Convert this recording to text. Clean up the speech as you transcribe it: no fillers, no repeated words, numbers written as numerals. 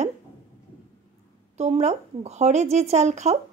তোমরাও ঘরে যে চাল খাও।